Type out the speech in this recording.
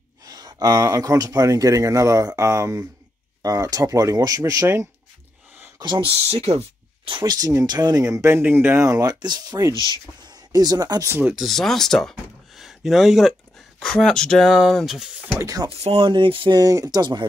I'm contemplating getting another top-loading washing machine because I'm sick of twisting and turning and bending down. Like, this fridge is an absolute disaster. You know, you got to crouch down and you can't find anything. It does my head.